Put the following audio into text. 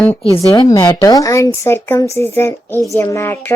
Is a matter. And circumcision is a matter.